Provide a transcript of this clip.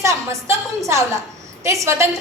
मस्तक उंचावला. ते स्वतंत्र.